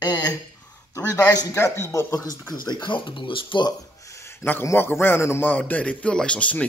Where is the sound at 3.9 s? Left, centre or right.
Left.